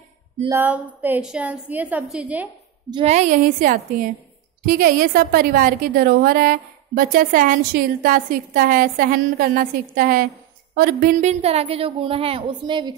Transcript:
Love, patience, ये सब चीज़ें जो है यहीं से आती हैं। ठीक है, ये सब परिवार की धरोहर है। बच्चा सहनशीलता सीखता है, सहन करना सीखता है और भिन्न भिन्न तरह के जो गुण हैं उसमें।